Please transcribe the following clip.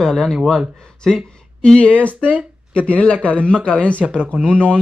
Pedalean igual, ¿sí? Y este, que tiene la misma cadencia, pero con un